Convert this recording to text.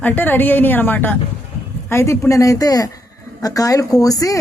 అంటే రెడీ అయినాయి అనమాట. అయితే ఇప్పుడు నేనైతే ఆ కాయలు కోసి.